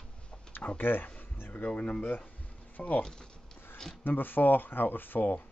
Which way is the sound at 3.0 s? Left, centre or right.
Centre.